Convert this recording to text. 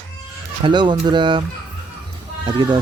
Hello বন্ধুরা, আজকে 10।